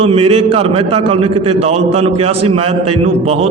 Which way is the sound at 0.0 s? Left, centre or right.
Right.